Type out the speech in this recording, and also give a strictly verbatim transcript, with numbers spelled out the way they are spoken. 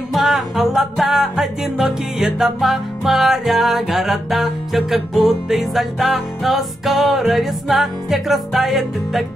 Зима, холода, одинокие дома, моря, города, все как будто изо льда, но скоро весна, снег растает, и тогда.